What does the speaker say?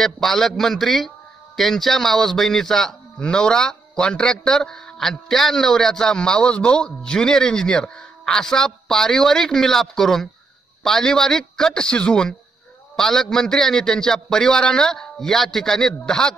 पालकमंत्री, त्यांच्या मावस बहिणीचा नवरा कॉन्ट्रॅक्टर आणि त्या नवऱ्याचा मावस भाऊ ज्युनियर इंजिनियर असा पारिवारिक मिलाप करून, पारिवारिक कट शिजवून पालकमंत्री आणि त्यांच्या परिवारानं या ठिकाणी 10